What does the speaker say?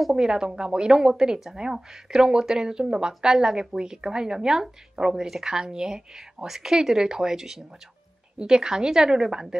소금이라던가 뭐 이런 것들이 있잖아요. 그런 것들에서 좀 더 맛깔나게 보이게끔 하려면 여러분들이 이제 강의에 스킬들을 더해 주시는 거죠. 이게 강의 자료를 만드는